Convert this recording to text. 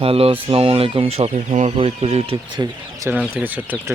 Hello, আসসালামু আলাইকুম। শখের খামার ফরিদপুর ইউটিউব থেকে চ্যানেল থেকে ছোট্ট একটা।